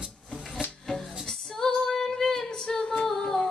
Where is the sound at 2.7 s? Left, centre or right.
Left.